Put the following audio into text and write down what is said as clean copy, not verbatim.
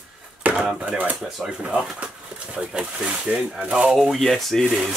Anyway, let's open it up, take a peek in, and oh yes it is.